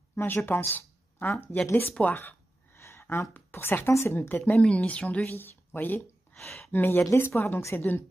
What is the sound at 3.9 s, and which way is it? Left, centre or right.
Speech, left.